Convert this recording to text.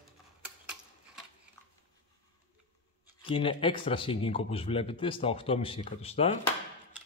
Και είναι extra sinking όπως βλέπετε στα 8,5 εκατοστά.